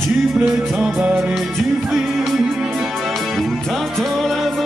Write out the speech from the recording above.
Du blé emballé du fric, où t'attends la.